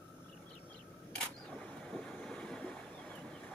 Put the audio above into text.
(no speech)